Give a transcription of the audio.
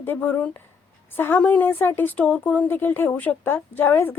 भरून 6 महिन्यांसाठी स्टोअर करून देखील ठेवू शकता. ज्यावेळेस.